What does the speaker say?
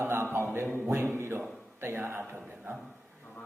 နာဖောင်လေးဝင်ပြီးတော့တရားအားထုတ်တယ်နော်။